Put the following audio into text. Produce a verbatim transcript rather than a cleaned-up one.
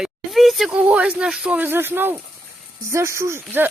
Дивіться, кого я знайшов. Я знайшов. За шу... За...